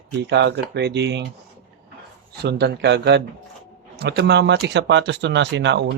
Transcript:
Di ka agad pwedeng sundan ka agad. Ito mga kamatik, sapatos to na sinauna.